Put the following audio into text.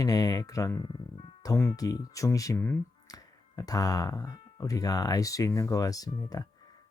그런 동기, 중심 다 우리가 알 수 있는 것 같습니다.